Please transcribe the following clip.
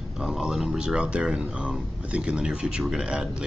All the numbers are out there, and I think in the near future we're going to add.